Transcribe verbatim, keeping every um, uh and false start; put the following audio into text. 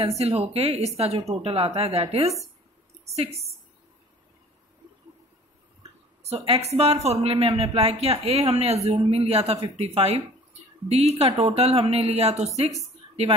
Cancel होके इसका जो टोटल आता है that is six. So x bar फॉर्मूले में हमने अप्लाई किया, ए हमने अज्यूम्ड मीन लिया था fifty five, D का टोटल हमने लिया तो सिक्स।